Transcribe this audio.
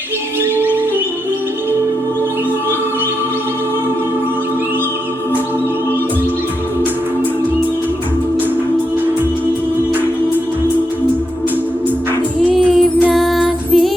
Дивна.